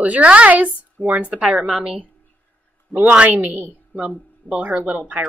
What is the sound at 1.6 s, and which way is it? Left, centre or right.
Speech, centre.